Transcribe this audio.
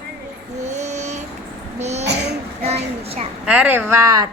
1, 2, 3, 4. અરે વાહ.